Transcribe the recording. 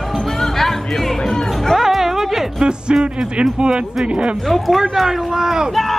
Hey, look at the suit is influencing him. No Fortnite allowed! No!